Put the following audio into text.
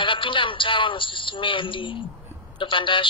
Ndakapinda mutown, Sis Melly, ndobva.